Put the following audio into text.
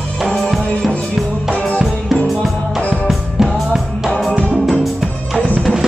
Una ilusión, el sueño más amado. Desde